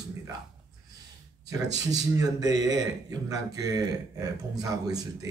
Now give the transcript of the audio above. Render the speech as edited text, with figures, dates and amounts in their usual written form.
제가 70년대에 영락교회 봉사하고 있을 때.